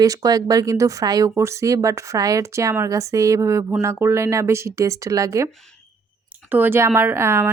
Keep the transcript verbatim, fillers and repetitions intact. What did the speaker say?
বেশ কয়েকবার কিন্তু ফ্রাইও করছি, বাট ফ্রাইয়ের চেয়ে আমার কাছে এভাবে ভুনা করলে না বেশি টেস্ট লাগে। তো যে আমার।